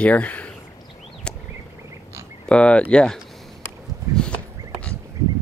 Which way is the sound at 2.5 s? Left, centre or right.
Centre.